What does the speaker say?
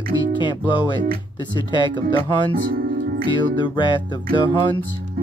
We can't blow it. This attack of the Huns. Feel the wrath of the Huns.